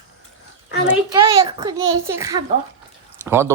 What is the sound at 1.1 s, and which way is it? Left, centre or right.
A man's voice, centre.